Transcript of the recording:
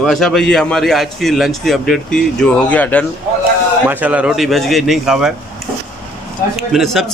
अच्छा भाई, ये हमारी आज की लंच की अपडेट थी जो हो गया डन। माशाल्लाह रोटी भेज गई, नहीं खावा है मैंने सब।